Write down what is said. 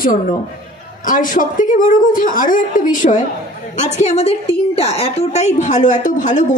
জন্য। আর সব থেকে বড় কথা আরো একটা বিষয়, আজকে আমাদের টিমটা এতটাই ভালো, এত ভালো।